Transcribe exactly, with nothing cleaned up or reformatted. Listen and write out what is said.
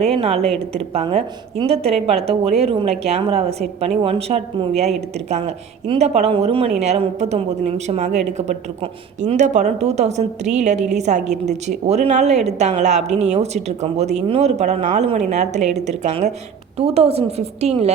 ஒரே நாளில் எடுத்திருப்பாங்க. இந்த திரைப்படத்தை ஒரே ரூமில் கேமராவை செட் பண்ணி ஒன் ஷாட் மூவியாக எடுத்திருக்காங்க. இந்த படம் ஒரு மணி நேரம் முப்பத்தொம்போது நிமிஷமாக எடுக்கப்பட்டிருக்கும். இந்த படம் டூ தௌசண்ட் த்ரீல ரிலீஸ் ஆகியிருந்துச்சு. ஒரு நாளில் எடுத்தாங்களா அப்படின்னு யோசிச்சுட்டு இருக்கும்போது இன்னொரு படம் நாலு மணி நேரத்தில் எடுத்திருக்காங்க. Two thousand ஃபிஃப்டீனில்.